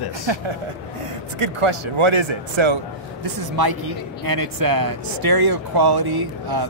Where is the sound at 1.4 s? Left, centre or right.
Right.